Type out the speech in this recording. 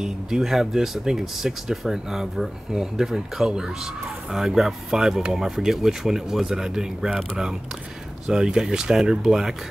Do have this, I think, in 6 different different colors. I grabbed 5 of them. I forget which one it was that I didn't grab, but so you got your standard black.